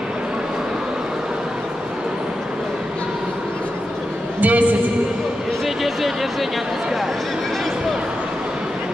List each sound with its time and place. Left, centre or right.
4.4 s a woman's voice: right